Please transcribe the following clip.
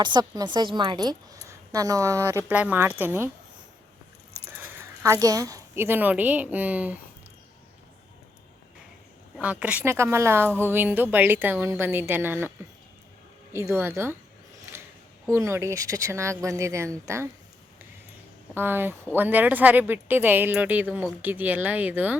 WhatsApp message ಮಾಡಿ, ನಾನು reply ಮಾಡ್ತೀನಿ. ಹಾಗೆ ಇದು ನೋಡಿ, ಕೃಷ್ಣಕಮಲ ಹೂವಿಂದು ಬಳ್ಳಿ ತಗೊಂಡು ಬಂದಿದ್ದೆ ನಾನು. ಇದು ಅದು ಹೂ ನೋಡಿ ಎಷ್ಟು ಚೆನ್ನಾಗಿ ಬಂದಿದೆ ಅಂತ. ಒಂದೆರಡು ಸಾರಿ ಬಿಟ್ಟಿದೆ. ಇಲ್ಲಿ ನೋಡಿ, ಇದು ಮೊಗ್ಗಿದೆಯಲ್ಲ ಇದು.